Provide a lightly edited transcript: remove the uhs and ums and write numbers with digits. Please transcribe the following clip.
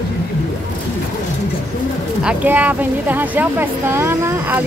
Aqui é a Avenida Rangel Pestana, ali.